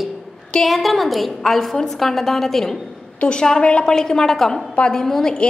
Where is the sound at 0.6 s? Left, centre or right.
Centre.